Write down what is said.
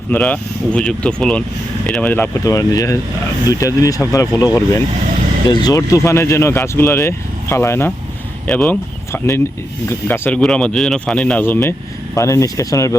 আপনারা উপযুক্ত ফলন এটার মধ্যে লাভ করতে পারেন। যে দুইটা জিনিস আপনারা ফলো করবেন, যে জোর তুফানে যেন গাছগুলারে ফালায় না এবং পানি গাছের গোড়ার মধ্যে যেন পানি না জমে, পানি নিষ্কাশনের।